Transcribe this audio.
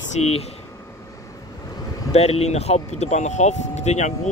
Berlin Hauptbahnhof, Gdynia.